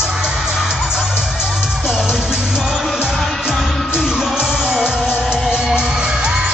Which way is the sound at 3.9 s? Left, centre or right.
Centre.